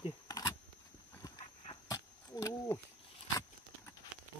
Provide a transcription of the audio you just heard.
Ui,